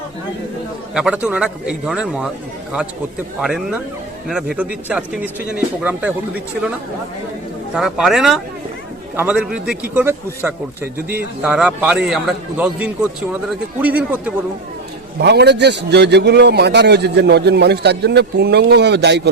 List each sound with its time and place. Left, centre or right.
0.9 s speech: centre
3.4 s speech: centre
7.8 s a man's voice: centre
15.2 s a man's voice: right